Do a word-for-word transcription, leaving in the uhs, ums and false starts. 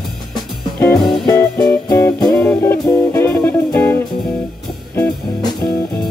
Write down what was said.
(no speech)